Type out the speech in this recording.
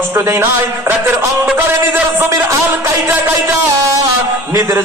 কষ্ট দেই নাই। রাতের অন্ধকারে নিজের জমির আল কাইটা কাইটা নিজের।